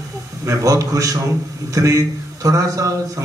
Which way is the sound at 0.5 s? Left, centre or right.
Right.